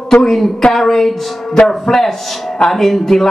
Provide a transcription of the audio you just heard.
to encourage their flesh and in